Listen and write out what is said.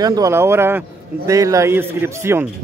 Llegando a la hora de la inscripción.